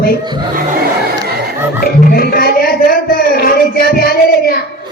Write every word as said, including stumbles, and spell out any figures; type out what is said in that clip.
बाई. घरी चालले असेल तर गाडी चाबी आलेले म्या.